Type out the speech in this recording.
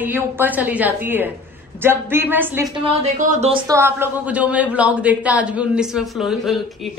ये ऊपर चली जाती है। जब भी मैं इस लिफ्ट में हूँ, देखो दोस्तों आप लोगों को जो मेरे ब्लॉग देखते हैं, आज भी 19वें फ्लोर पर रुकी है।